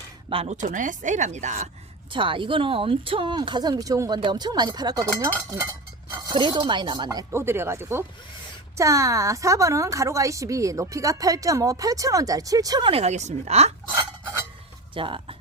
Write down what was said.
15,000원에 세일합니다. 자, 이거는 엄청 가성비 좋은 건데 엄청 많이 팔았거든요. 그래도 많이 남았네. 또 드려가지고. 자, 4번은 가로가 22, 높이가 8.5, 8,000원짜리 7,000원에 가겠습니다. 자,